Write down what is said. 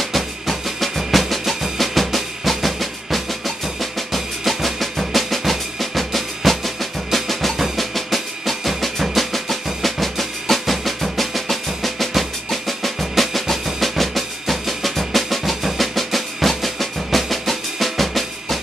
(no speech)